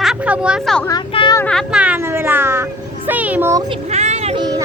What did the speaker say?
ครับขบวน 259 นะครับมาในเวลา4โมง15 นาที